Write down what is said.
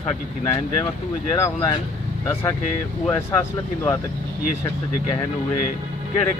اتفاقي ٿيندا آهن. جنهن وقت اهي جيئرا هوندا آهن ته اسان کي اهو احساس نه ٿيندو آهي ته اهي شخص جيڪي آهن اهي ڪهڙي.